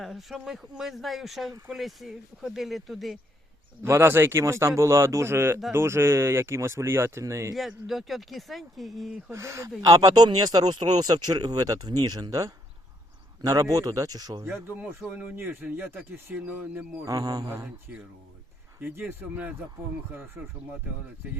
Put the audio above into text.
Що ми знаю, що колись ходили туди. Вона за якимось там була дуже, дуже якимось влиятельний. До тітки Сеньки і ходили до її. А потом Нестор устроился в Нижин, да? На работу, да, чи що? Я думав, що він у Ніжин, я так і сильно не можу вам гарантувати. Єдине, мене запомнив хорошо, що мати говорить, це.